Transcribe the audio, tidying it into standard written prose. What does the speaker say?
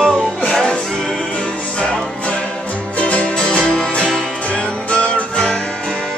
Old Southland in the rain.